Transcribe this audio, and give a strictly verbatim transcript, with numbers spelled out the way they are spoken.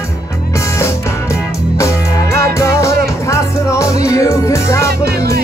And I gotta pass it on to you, 'cause I believe.